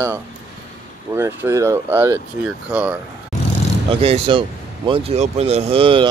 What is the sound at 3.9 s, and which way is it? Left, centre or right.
Speech, right.